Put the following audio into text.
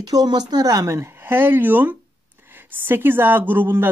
2 olmasına rağmen helyum 8A grubunda.